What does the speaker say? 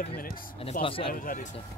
Minutes and then plus whatever's added.